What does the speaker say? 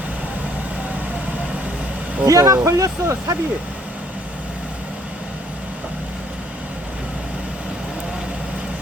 기아가 걸렸어, 삽이.